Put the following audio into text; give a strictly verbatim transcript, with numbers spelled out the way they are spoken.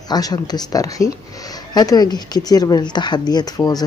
عشان تسترخي. هتواجه كتير من التحديات في وظيفتك.